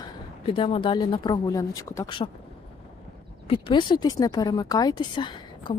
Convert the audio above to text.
Підемо далі на прогуляночку. Так що підписуйтесь, не перемикайтеся. Кому